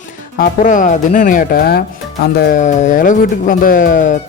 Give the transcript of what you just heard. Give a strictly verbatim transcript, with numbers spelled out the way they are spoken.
அப்புறம் அது என்னென்னு கேட்டால், அந்த இளவு வீட்டுக்கு அந்த.